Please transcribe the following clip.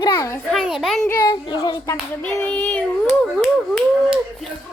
Gramy. Fajnie będzie, jeżeli tak zrobimy. Uhuhu.